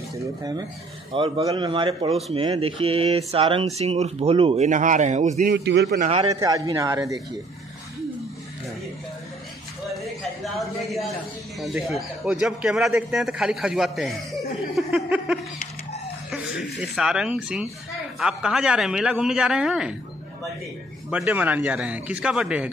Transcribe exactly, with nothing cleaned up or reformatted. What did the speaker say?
जरूरत है हमें। और बगल में हमारे पड़ोस में देखिए ये सारंग सिंह उर्फ भोलू, ये नहा रहे हैं। उस दिन भी ट्यूबवेल पर नहा रहे थे, आज भी नहा रहे हैं। देखिए हाँ, देखिए वो जब कैमरा देखते हैं तो खाली खजुआते हैं। ये सारंग सिंह, आप कहाँ जा रहे हैं? मेला घूमने जा रहे हैं? बर्थडे मनाने जा रहे हैं। किसका बर्थडे है?